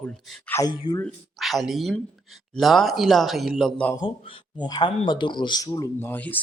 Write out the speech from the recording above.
ஹய்யுல் ஹலீம், லா இலாஹ இல்லல்லாஹு முஹம்மதுர் ரசூலுல்லாஹி.